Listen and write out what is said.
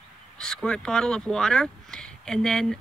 squirt bottle of water, and then